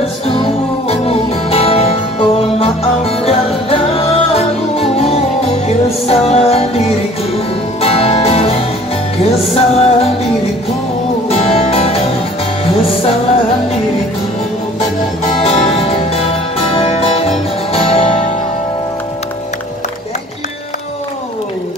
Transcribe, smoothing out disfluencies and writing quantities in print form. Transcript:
Restu. Oh, maafkan aku, kesalahan diriku, kesalahan diriku, kesalahan diriku. Thank you.